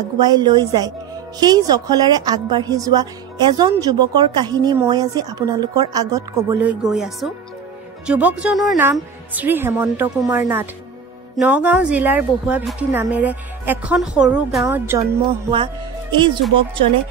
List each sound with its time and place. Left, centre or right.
0.2 s a woman's voice: centre
15.2 s music: right